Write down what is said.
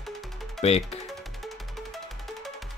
Pyk.